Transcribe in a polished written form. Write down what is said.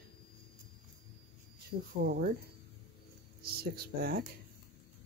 2 forward, 6 back.